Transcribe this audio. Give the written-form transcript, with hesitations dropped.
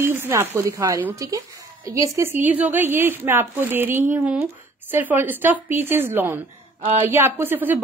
Sleeves मैं आपको दिखा रही हूँ, ठीक है। ये इसके स्लीव्स हो गए। ये मैं आपको दे रही हूँ सिर्फ और stuff peach is lawn, ये आपको सिर्फ और सिर्फ।